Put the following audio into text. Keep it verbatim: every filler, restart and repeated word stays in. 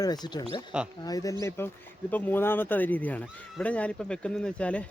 വെച്ചിട്ടുണ്ട്. ആ. ആ, ഇതെല്ലാം ഇപ്പം ഇതിപ്പം മൂന്നാമത്തെ രീതിയാണ്. ഇവിടെ ഞാനിപ്പം വെക്കുന്നതെന്ന് വെച്ചാൽ.